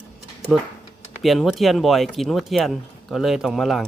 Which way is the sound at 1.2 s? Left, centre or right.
Centre.